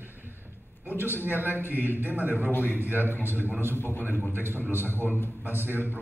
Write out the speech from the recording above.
Muchos señalan que el tema de robo de identidad, como se le conoce un poco en el contexto anglosajón, va a ser